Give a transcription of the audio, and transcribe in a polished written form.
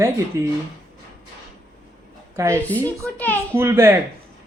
Bag आहे ती. काय आहे ती? कुठे? School bag.